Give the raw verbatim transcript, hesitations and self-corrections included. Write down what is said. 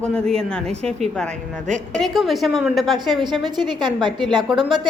എന്നാണ് ഷെഫി പറയുന്നത്. എനിക്കും വിഷമമുണ്ട്, പക്ഷേ വിഷമിച്ചിരിക്കാൻ പറ്റില്ല. കുടുംബത്തെ.